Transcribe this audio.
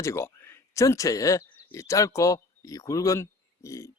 가지고 전체에 이 짧고 이 굵은 이